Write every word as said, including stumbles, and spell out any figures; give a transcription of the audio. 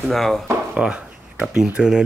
Final, ó. Ó, tá pintando ali.